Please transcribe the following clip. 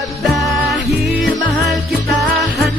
Dahil mahal kita.